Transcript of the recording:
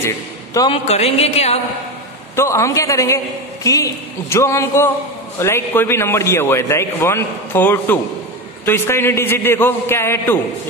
तो हम करेंगे क्या अब, तो हम क्या करेंगे कि जो हमको लाइक कोई भी नंबर दिया हुआ है लाइक 142, तो इसका यूनिट डिजिट देखो क्या है 2।